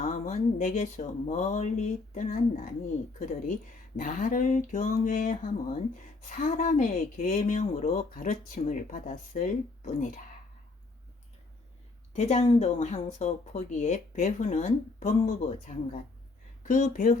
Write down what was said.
마음은 내게서 멀리 떠났나니 그들이 나를 경외함은 사람의 계명으로 가르침을 받았을 뿐이라. 대장동 항소 포기의 배후는 법무부 장관, 그 배후.